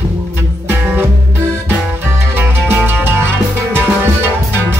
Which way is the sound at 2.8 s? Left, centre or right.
Right.